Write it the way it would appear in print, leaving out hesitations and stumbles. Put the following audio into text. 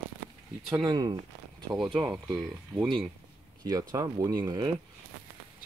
이 차는 저거죠. 그 모닝, 기아차 모닝을.